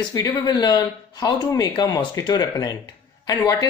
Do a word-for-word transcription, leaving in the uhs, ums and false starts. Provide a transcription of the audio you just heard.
This video we will learn how to make a mosquito repellent and what is.